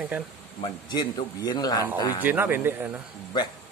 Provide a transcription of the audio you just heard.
Kan. Men jin tu biin lantang. Oh, jin lah pendek nah. Béh.